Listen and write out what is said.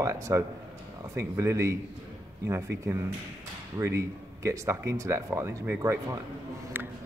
So I think Vallily, you know, if he can really get stuck into that fight, I think it's going to be a great fight.